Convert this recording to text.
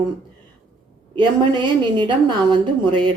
எம்மனே நின்னிடம் நான் வந்து முறையிட.